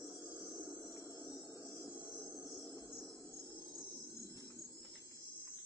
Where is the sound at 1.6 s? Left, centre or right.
Right.